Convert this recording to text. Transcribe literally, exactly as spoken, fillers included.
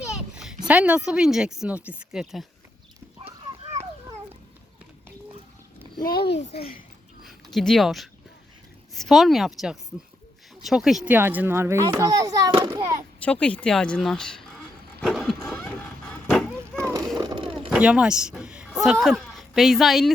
Sen nasıl bineceksin o bisiklete? Ne bileyim. Gidiyor. Spor mu yapacaksın? Çok ihtiyacın var Beyza. Arkadaşlar bakın. Çok ihtiyacın var. Yavaş. Sakın. Beyza elini